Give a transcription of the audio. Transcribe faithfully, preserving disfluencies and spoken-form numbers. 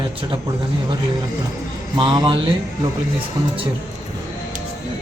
వచ్చేటప్పుడు కానీ ఎవరు లేరు అక్కడ. మా వాళ్ళే లోపలికి తీసుకొని వచ్చారు.